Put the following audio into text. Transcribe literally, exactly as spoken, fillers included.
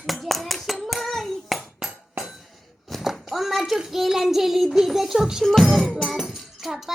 Ceren şımarık. Onlar çok eğlenceli, bir de çok şımarıklar. Kafa.